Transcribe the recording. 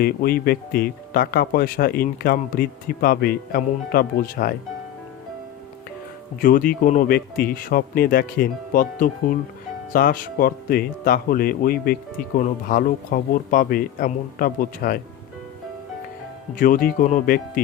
ওই ব্যক্তির টাকা পয়সা ইনকাম বৃদ্ধি পাবে এমনটা বোঝায়। যদি কোনো ব্যক্তি স্বপ্নে দেখেন পদ্মফুল চাষ করতে, তাহলে ওই ব্যক্তি কোনো ভালো খবর পাবে এমনটা বোঝায়। যদি কোনো ব্যক্তি